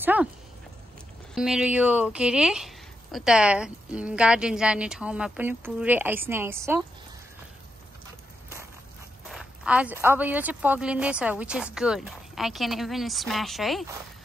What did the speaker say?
छ। मेरो यो के अरे, उता गार्डन जाने ठाउँमा पनि पुरै आइस नै आइस छ आज। अब यो चाहिँ पग्लिँदैछ, which is good. I can even smash है।